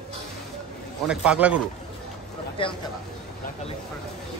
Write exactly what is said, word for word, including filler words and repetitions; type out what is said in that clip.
অনেক পাগলা গরু।